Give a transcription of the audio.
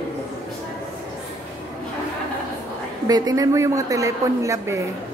Be, tingnan mo yung mga telepon nila, be.